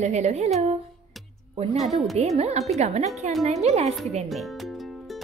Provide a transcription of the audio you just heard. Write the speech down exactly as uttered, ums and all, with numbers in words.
Hello hello. ඔන්න අද උදේම අපි ගමනක් යන්නයි මේ ලෑස්ති වෙන්නේ.